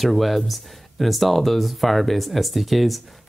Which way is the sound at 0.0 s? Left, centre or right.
Centre.